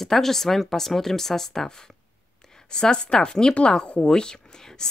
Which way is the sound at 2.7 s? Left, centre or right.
Centre.